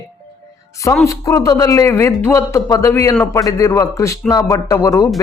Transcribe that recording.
ಸಂಸ್ಕೃತದಲ್ಲಿ ವಿದ್ವತ್ ಪದವಿಯನ್ನು ಪಡೆದಿರುವ ಕೃಷ್ಣ ಭಟ್ ಅವರು.